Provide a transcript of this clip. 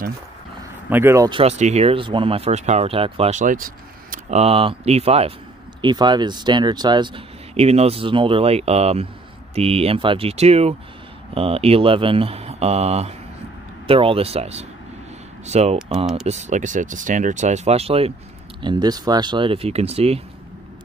My good old trusty here. This is one of my first PowerTac flashlights. E5. E5 is standard size. Even though this is an older light, the M5G2, E11, they're all this size. So this, like I said, it's a standard size flashlight. And this flashlight, if you can see,